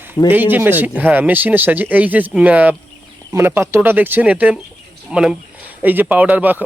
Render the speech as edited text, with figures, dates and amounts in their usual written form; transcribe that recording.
এই যে মেশিন, হ্যাঁ মেশিনের সাহায্যে এই যে মানে পাত্রটা দেখছেন, এতে মানে এই যে পাউডার বা